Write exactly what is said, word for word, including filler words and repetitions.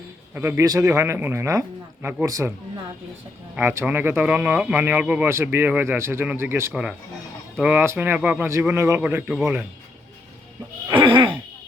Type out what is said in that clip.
তো বিয়ে শাদী হয় না মনে হয়, না? না। না করছেন? না, বিয়ে সাথে হয়। আচ্ছা, অনেকে তো আবার অন্য মানে অল্প বয়সে বিয়ে হয়ে যায়, সেজন্য জিজ্ঞেস করা। তো আসমিনী আপা, আপনার জীবনের গল্পটা একটু বলেন।